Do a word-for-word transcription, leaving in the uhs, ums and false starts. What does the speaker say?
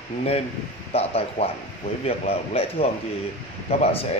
Nên tạo tài khoản với việc là lẽ thường thì các bạn sẽ.